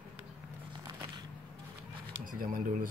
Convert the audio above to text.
Masih zaman dulu.